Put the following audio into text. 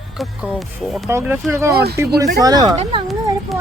Photography എടുക്കാൻ അടിപൊളി സ്ഥലമാണ്. അങ്ങ് വരെ.